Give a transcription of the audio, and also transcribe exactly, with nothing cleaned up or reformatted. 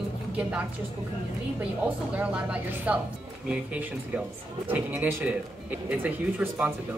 You give back to your school community, but you also learn a lot about yourself. Communication skills, taking initiative. It's a huge responsibility.